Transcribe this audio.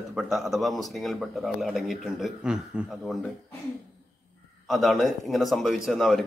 പെട്ട അഥവാ മുസ്ലിങ്ങളിൽപ്പെട്ട ഒരാൾ അടങ്ങിയിട്ടുണ്ട്. അതുകൊണ്ട് അതാണ് ഇങ്ങനെ സംഭവിച്ചതെന്ന് അവർ.